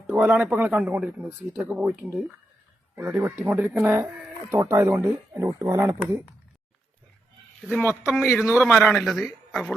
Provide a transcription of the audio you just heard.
ഒട്ടുപാലാണ് ഇപ്പോൾ നിങ്ങൾ കണ്ടുകൊണ്ടിരിക്കുന്നത്. സീറ്റൊക്കെ പോയിട്ടുണ്ട്. ഓൾറെഡി വെട്ടിക്കൊണ്ടിരിക്കുന്ന തോട്ടായതുകൊണ്ട് അതിന്റെ ഒട്ടുപാലാണ് ഇപ്പോൾ ഇത്. ഇത് മൊത്തം 200 മരമാണുള്ളത്. അത് ഫുൾ.